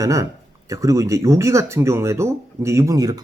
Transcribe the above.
자, 그리고 이제 여기 같은 경우에도 이제 이분이 이렇게.